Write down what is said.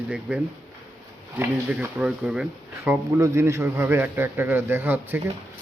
দেখবেন, জিনিস দেখে ক্রয় করবেন। সবগুলো জিনিস ওইভাবে একটা একটা করে দেখা হচ্ছে।